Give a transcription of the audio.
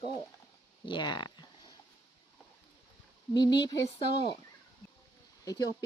Yeah. Mini Presso เอธิโอเปีย.